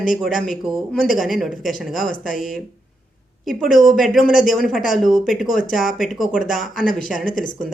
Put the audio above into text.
అన్నీ కూడా మీకు ముందుగానే నోటిఫికేషన్గా వస్తాయి. ఇప్పుడు బెడ్రూమ్లో దేవుని ఫోటోలు పెట్టుకోవచ్చా పెట్టుకోకూడదా అన్న విషయాలను తెలుసుకుందాం.